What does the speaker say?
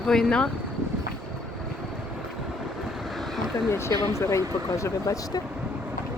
Війна. А там я ще вам зараз і покажу, ви бачите?